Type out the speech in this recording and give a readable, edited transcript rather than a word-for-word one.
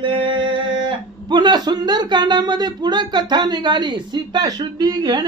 पुन्हा सुंदरकांडामध्ये पुढे कथा निघाली, सीता शुद्धी घेणे.